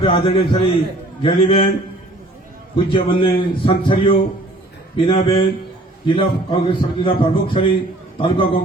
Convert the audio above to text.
આદરણીય શ્રી ગેનીબેન, પૂજ્ય બંને સંતશ્રીઓ, બીનાબેન, જિલ્લા કોંગ્રેસ સમિતિના પ્રમુખ શ્રી, તાલુકા.